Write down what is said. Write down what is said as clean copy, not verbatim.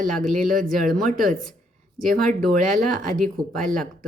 लागलेलं जळमटच जेव्हा डोळ्याला आधी खुपायला लागतं.